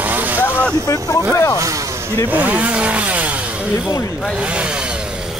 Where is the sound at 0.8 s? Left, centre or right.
Left.